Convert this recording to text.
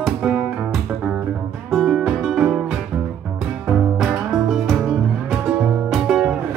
(no speech)